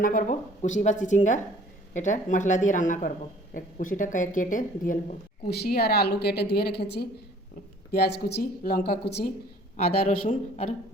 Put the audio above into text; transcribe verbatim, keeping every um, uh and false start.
রান্না করব কুশি বা চিচিঙ্গা, এটা মশলা দিয়ে রান্না করব। কুশিটা কেটে ধুয়ে নেব। কুশি আর আলু কেটে ধুয়ে রেখেছি, পেঁয়াজ কুচি, লঙ্কা কুচি, আদা রসুন আর।